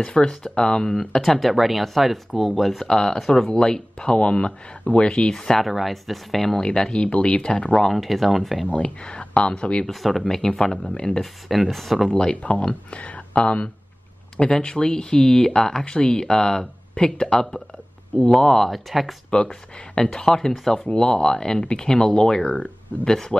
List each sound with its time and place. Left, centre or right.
0.0 s speech: left
0.3 s speech: centre
1.4 s speech: centre
3.0 s speech: centre
5.6 s speech: centre
6.5 s speech: centre
7.9 s speech: centre
8.7 s speech: left
9.8 s speech: centre
11.0 s speech: left
11.4 s speech: centre
12.1 s speech: left
18.7 s speech: centre
20.0 s speech: left